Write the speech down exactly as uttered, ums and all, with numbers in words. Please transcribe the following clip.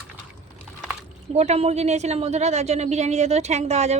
গোটা মুরগি নিয়েছিলাম বন্ধুরা, তার জন্য বিরিয়ানিতে তো ঠ্যাং দেওয়া যাবে।